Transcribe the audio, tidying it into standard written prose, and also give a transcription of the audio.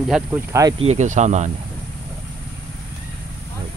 कुछ खाए पिए के सामान है।